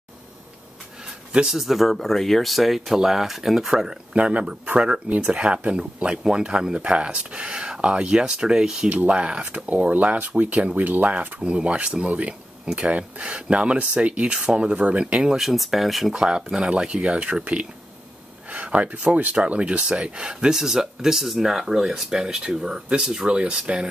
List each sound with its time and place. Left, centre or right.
1.5 s speech: centre
3.7 s speech: centre
8.8 s speech: right
9.7 s speech: right
15.3 s speech: centre; by 17.4 s right
18.5 s speech: right
19.3 s speech: right